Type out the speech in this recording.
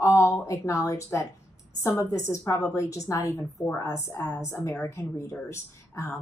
All acknowledge that some of this is probably just not even for us as American readers.